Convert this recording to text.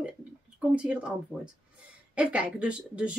Komt hier het antwoord. Even kijken, dus de